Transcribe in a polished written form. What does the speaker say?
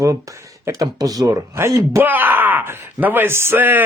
Як там позор? Ганьба! На весь.